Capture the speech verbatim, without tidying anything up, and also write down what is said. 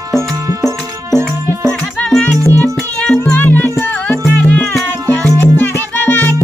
जौन साहबवा के पिया मोरा नौकरा, जौन साहबवा।